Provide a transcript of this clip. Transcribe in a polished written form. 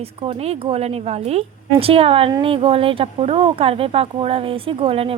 వేసుకొని గోలనివ్వాలి. మంచిగా అవన్నీ గోలేటప్పుడు కరివేపాకు కూడా వేసి గోలని.